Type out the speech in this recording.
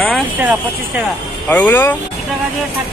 25 টাকা, 25 টাকা। আর ওগুলো? টাকা দিয়ে।